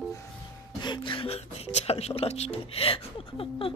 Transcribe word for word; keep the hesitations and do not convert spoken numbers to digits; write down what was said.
잘 놀아주네.